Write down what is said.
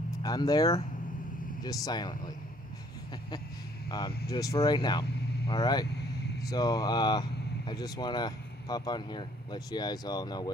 I'm there, just silently. Just for right now. All right. So I just want to pop on here, let you guys all know what.